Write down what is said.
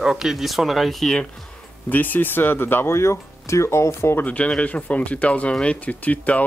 Okay, this one right here, this is the W204, the generation from 2008 to